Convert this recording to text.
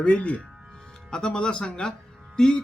हवेली आहे. आता मला सांगा, ती.